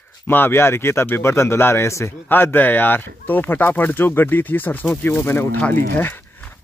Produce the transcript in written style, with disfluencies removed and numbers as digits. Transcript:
माँ भी आ रही तब भी बर्तन धुला रहे हैं इससे, हद है यार। तो फटाफट जो गड्डी थी सरसों की वो मैंने उठा ली है।